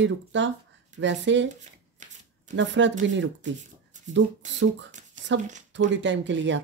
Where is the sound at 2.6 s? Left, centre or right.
Right.